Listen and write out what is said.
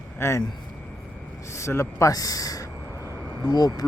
Kan? Selepas 20.